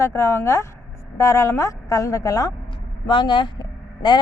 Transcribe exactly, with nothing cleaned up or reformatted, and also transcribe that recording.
இருக்கிறவங்க தாராளமாக கலந்துக்கலாம். வாங்க. நேரம்.